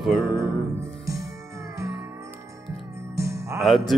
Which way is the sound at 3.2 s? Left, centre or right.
Right.